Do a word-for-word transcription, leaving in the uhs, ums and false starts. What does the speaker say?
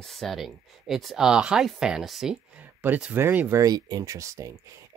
Setting. It's uh, high fantasy, but it's very, very interesting.